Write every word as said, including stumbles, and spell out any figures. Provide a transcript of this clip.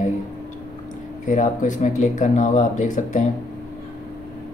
आएगी। फिर आपको इसमें क्लिक करना होगा, आप देख सकते हैं।